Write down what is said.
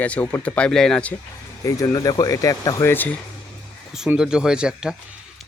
গেছে, ওপরতে pipe line আছে, এই জন্য দেখো এটা একটা হয়েছে, খুব সৌন্দর্য হয়েছে একটা।